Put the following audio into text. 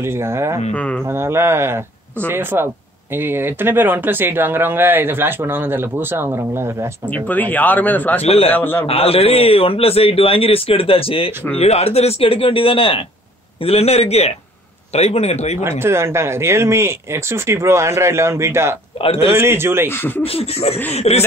சொல்லியிருக்காங்க. அதனால சேஃபா எத்தனை பேர் OnePlus 8 வாங்குறவங்க இதை ஃபிளாஷ் பண்ணுவாங்க தெரியல, புதுசா வாங்குறவங்களாம் இதை ஃபிளாஷ் பண்றாங்க. இப்போதைக்கு யாருமே அதை ஃபிளாஷ் பண்ண தேவையில்ல. ஆல்ரெடி OnePlus 8 வாங்கி ரிஸ்க் எடுத்தாச்சு, அடுத்த ரிஸ்க் எடுக்க வேண்டியதானே. இதுல என்ன இருக்கு? ட்ரை பண்ணுங்க, ட்ரை பண்ணுங்க. அடுத்தது வந்துட்டாங்க Realme X50 Pro Android 11 beta early July.